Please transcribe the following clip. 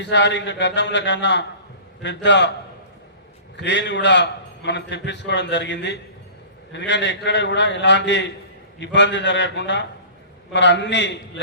ఈసారి ఇంకా గతంలో కన్నా పెద్ద క్రేన్ కూడా మనం తెప్పించుకోవడం జరిగింది. ఎందుకంటే ఎక్కడ కూడా ఎలాంటి ఇబ్బంది జరగకుండా మరి అన్ని.